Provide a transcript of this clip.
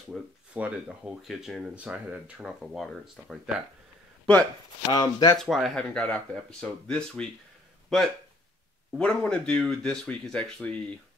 It flooded the whole kitchen, and so I had to turn off the water and stuff like that. But that's why I haven't got out the episode this week. But what I'm going to do this week is actually